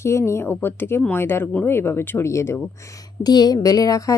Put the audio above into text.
নিয়ে ওপর থেকে ময়দার গুঁড়ো এভাবে ছড়িয়ে দেবো। দিয়ে বেলে রাখা।